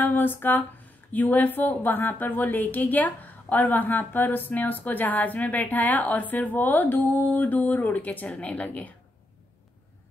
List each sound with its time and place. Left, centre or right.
0.0 s speech: left